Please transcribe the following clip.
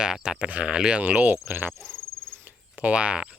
ตัดปัญหาเรื่องโรคนะครับ เพราะว่า